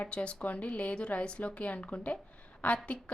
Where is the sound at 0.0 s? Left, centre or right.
Left.